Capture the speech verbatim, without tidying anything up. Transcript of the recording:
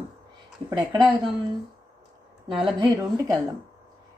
ఇప్పుడు ఎక్కడ ఆగుదాం? నలభై రెండుకి వెళ్దాం.